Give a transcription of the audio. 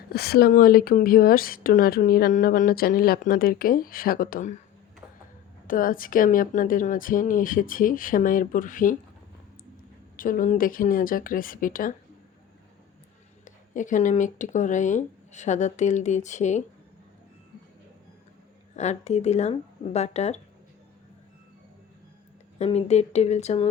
আসসালামু আলাইকুম ভিউয়ার্স, টুনাটুনি রান্নাবান্না চ্যানেলে আপনাদেরকে স্বাগতম। তো আজকে আমি আপনাদের মাঝে নিয়ে এসেছি সেমাইয়ের বরফি। চলুন দেখে নেওয়া যাক রেসিপিটা। এখানে আমি একটি কড়াইয়ে সাদা তেল দিয়েছি আর দিয়ে দিলাম বাটার। আমি 1.5 টেবিল চামচ।